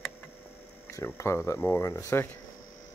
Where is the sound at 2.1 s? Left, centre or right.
Left.